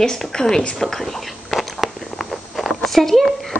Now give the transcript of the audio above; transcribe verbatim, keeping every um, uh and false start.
Spokojnie, spokojnie. Serio?